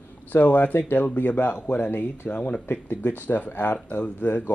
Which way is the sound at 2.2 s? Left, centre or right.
Left.